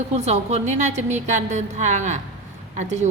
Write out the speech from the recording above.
คุณสองคนนี่น่าจะมีการเดินทางอ่ะ อาจจะอยู่